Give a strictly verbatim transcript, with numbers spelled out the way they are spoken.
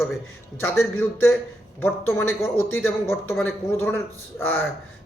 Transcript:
হবে। যাদের বিরুদ্ধে বর্তমানে অতীত এবং বর্তমানে কোনো ধরনের।